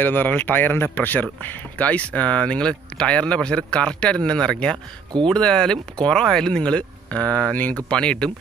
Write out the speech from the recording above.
എന്ന് പറഞ്ഞാൽ ടയറിന്റെ pressure. Guys, നിങ്ങൾ ടയറിന്റെ പ്രഷർ കറക്റ്റായിട്ട് തന്നെ നിറയ്ക്കുക. കൂടുതലായാലും കുറവായാലും നിങ്ങൾക്ക് പണി കിട്ടും.